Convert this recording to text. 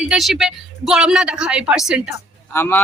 লিডারশিপে গরম না দেখা এই পার্সেন্টটা। আমার।